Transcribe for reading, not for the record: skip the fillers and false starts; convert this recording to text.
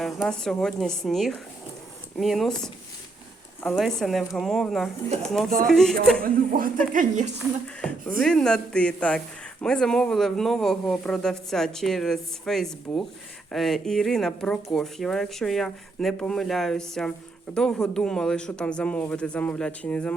В нас сьогодні сніг, мінус. А Леся невгамовна знов Да, я винувата, конечно. Винна ти, так. Ми замовили в нового продавця через Facebook. Ірина Прокоф'єва, якщо я не помиляюся. Довго думали, що там замовити, замовляти чи не замовляти.